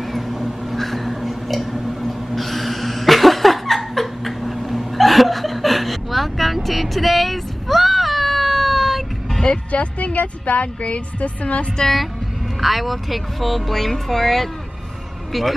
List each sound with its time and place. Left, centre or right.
0.0 s crow: centre
0.7 s a sound: centre
9.7 s speech: left
12.5 s speech: centre